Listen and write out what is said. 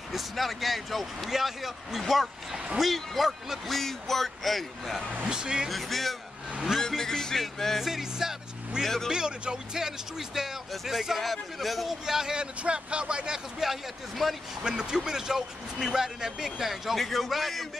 It's not a game, Joe. We out here, we work. We work. Look, we work. Hey, you see it? You feel me? Real nigga shit, man. City Savage. We in the building, Joe. We tearing the streets down. Let's make it happen, nigga. Fool. We out here in the trap car right now because we out here at this money. But in a few minutes, Joe, we be riding that big thing, Joe. Nigga, we